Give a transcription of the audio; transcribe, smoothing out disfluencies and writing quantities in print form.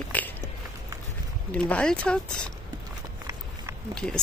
In den Wald hat. Und hier ist